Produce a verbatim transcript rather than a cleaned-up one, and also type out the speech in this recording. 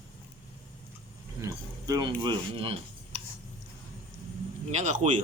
อืมตึมตึมอืมยังก็คุย.